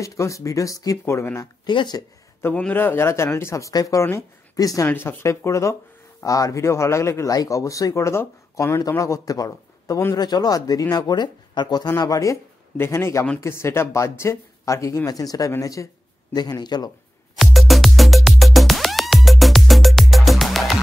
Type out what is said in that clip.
কেউ video skip করবে না, ঠিক আছে? তো বন্ধুরা, যারা চ্যানেলটি সাবস্ক্রাইব করোনি প্লিজ চ্যানেলটি সাবস্ক্রাইব করে দাও, আর ভিডিও ভালো লাগলে একটু লাইক অবশ্যই করে দাও, কমেন্ট তোমরা করতে পারো। তো বন্ধুরা চলো আর দেরি না করে আর কথা না বাড়িয়ে দেখে নিই কেমন কি সেট আপ বাজছে আর কী কী machine set up এনেছে, দেখে নিই চলো।